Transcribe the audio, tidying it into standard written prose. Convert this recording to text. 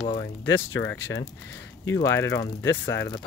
Blowing this direction, you light it on this side of the